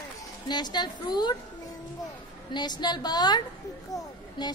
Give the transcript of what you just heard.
National fruit? Mango. National bird? Peacock.